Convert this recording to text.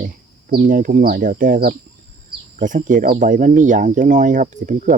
พุ่มใหญ่พุ่มน้อยแล้วแต่ครับ ก็สังเกตเอาใบมันมียางจักหน่อยครับ สิเป็นเครือ